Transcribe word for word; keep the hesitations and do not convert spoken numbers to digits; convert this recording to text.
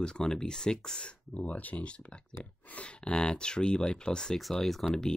is going to be six. Oh, I'll change to black there. Uh, three by plus six i is going to be